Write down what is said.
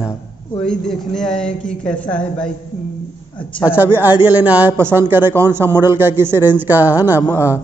वही देखने आए हैं कि कैसा है बाइक। अच्छा, अभी आइडिया लेने आए हैं, पसंद कर रहे कौन सा मॉडल का, किस रेंज का है ना।